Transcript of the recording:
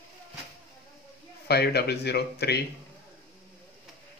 5003.